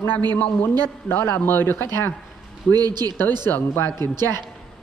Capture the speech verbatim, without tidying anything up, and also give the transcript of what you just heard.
Nam Huy mong muốn nhất đó là mời được khách hàng, quý anh chị tới xưởng và kiểm tra.